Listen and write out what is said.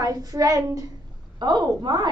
My friend. Oh my.